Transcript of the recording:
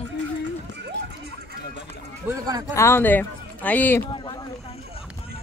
¿A dónde? Ahí.